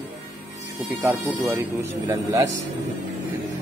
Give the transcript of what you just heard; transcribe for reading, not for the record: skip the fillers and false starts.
Scoopy Karbu 2019.